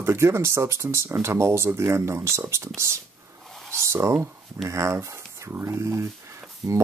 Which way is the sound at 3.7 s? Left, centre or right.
Right.